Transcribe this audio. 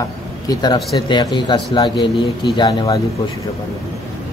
की तरफ से तहक़ीक़ असलाह के लिए की जाने वाली कोशिशों पर।